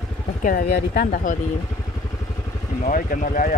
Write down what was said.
Es que David ahorita anda jodido. No, y que no le haya.